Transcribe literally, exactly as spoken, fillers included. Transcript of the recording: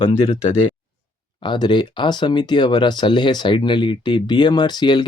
ಬಂದಿರುತ್ತದೆ. ಆದರೆ ಆ ಸಮಿತಿಯವರ ಸಲಹೆ ಸೈಡ್ನಲ್ಲಿ ಇಟ್ಟು B M R C ಎಲ್ಗೆ.